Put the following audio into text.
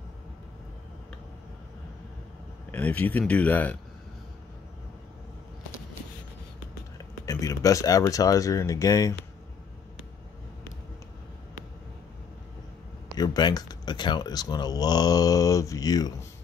And if you can do that and be the best advertiser in the game, your bank account is going to love you.